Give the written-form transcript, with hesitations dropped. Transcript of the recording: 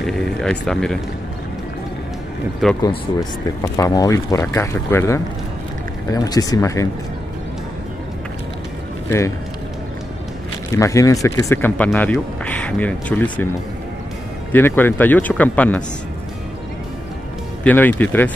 Ahí está, miren. Entró con su papamóvil por acá, ¿recuerdan? Había muchísima gente. Imagínense que ese campanario, miren, chulísimo. Tiene 48 campanas. Tiene 23.